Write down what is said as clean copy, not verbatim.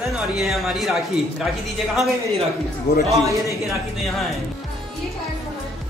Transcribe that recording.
और ये है हमारी राखी। राखी दीजिए, कहाँ गई मेरी राखी? वो रखी। हाँ, ये देखिए राखी तो यहाँ है।